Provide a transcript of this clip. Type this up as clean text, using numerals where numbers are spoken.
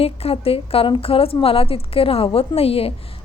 खाते, कारण खरंच मला तितके राहवत नाही आहे.